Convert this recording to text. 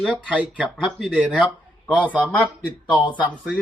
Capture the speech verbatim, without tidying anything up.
ชื้อไทยแคปแฮปปี้เดย์นะครับ ก็สามารถติดต่อสั่งซื้อ